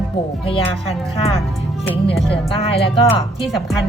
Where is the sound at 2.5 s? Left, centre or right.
Centre.